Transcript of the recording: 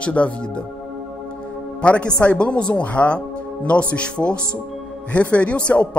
Da vida. Para que saibamos honrar nosso esforço, referiu-se ao